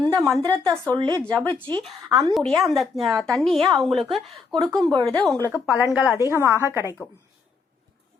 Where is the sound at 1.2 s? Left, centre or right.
Centre.